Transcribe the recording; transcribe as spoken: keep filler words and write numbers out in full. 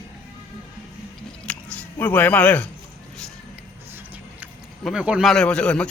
ไม่เบื่อมากเลย มันไม่คนมาเลยว่าจะเอิญมา